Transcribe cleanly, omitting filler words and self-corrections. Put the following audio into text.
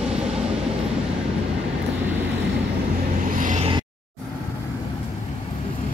(no speech)